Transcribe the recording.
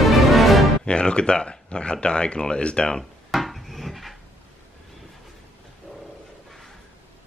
Yeah, look at that. Look how diagonal it is down.